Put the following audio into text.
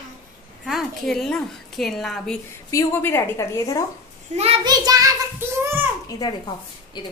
हाँ खेलना खेलना, अभी पीहू को भी रेडी कर दिया। इधर आओ, मैं अभी जा सकती हूँ। इधर दिखाओ, ये।